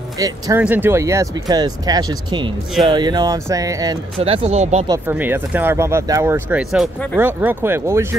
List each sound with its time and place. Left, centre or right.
0.2 s speech: centre; by 4.8 s right
4.8 s speech: centre